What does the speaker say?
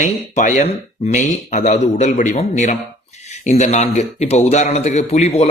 பயன், மெய், அதாவது உடல் வடிவம், நிறம், இந்த 4. இப்ப உதாரணத்துக்கு புலி போல